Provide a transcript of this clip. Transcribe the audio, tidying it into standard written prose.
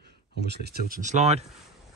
Obviously it's tilt and slide.